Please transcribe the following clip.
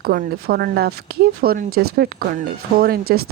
4.5కి 4 inches పెట్టుకోండి. 4 inches.